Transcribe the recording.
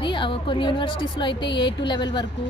కొన్ని యూనివర్సిటీస్లో అయితే A2 level వరకు.